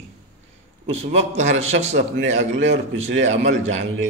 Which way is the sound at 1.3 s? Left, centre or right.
Right.